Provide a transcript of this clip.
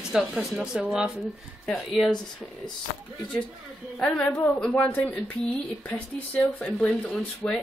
Stop pissing herself laughing. He is. He's just. I remember one time in PE he pissed himself and blamed it on sweat.